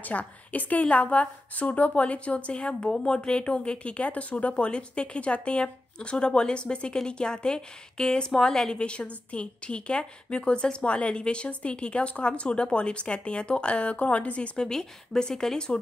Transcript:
अच्छा, इसके अलावा सूडोपॉलिप्स जो से हैं वो मॉडरेट होंगे, ठीक है। तो सूडोपॉलिप्स देखे जाते हैं। सूडोपॉलिप्स बेसिकली क्या थे कि स्मॉल एलिवेशंस थी, ठीक है, mucosal small elevations थी, ठीक है, उसको हम सूडोपॉलिप्स कहते हैं। तो क्रोहन डिजीज़ में भी बेसिकली।